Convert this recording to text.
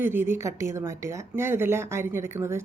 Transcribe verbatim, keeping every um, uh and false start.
രീതി കട്ട് ചെയ്ത് മാറ്റുക. ഞാനിതെല്ലാം അരിഞ്ഞെടുക്കുന്നത്.